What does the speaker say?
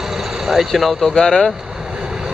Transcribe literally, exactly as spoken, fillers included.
Aici în autogară.